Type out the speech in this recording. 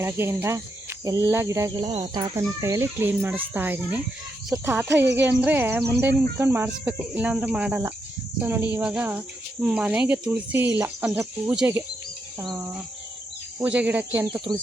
ಬೆಳಗ್ಗೆಯಿಂದ ಎಲ್ಲ ಗಿಡಗಳ ತಾತನ ಕೈಯಲ್ಲಿ ಕ್ಲೀನ್ ಮಾಡಿಸ್ತಾ ಇದ್ದೀನಿ. ಸೊ ತಾತ ಹೇಗೆ ಅಂದರೆ ಮುಂದೆ ನಿಂತ್ಕೊಂಡು ಮಾಡಿಸ್ಬೇಕು, ಇಲ್ಲಾಂದರೆ ಮಾಡಲ್ಲ. ಸೊ ನೋಡಿ, ಇವಾಗ ಮನೆಗೆ ತುಳಸಿ ಇಲ್ಲ ಅಂದರೆ ಪೂಜೆಗೆ, ಪೂಜೆ ಗಿಡಕ್ಕೆ ಅಂತ ತುಳಸಿ.